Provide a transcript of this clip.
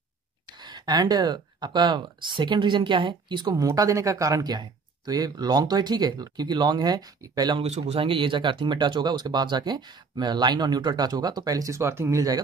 And आपका second reason क्या है कि इसको मोटा देने का कारण क्या है। तो ये लॉन्ग तो है ठीक है, क्योंकि लॉन्ग है, पहले हम लोग इसको घुसाएंगे, ये जाकर अर्थिंग में टच होगा, उसके बाद जाके लाइन और न्यूट्रल टच होगा, तो पहले से इसको अर्थिंग मिल जाएगा।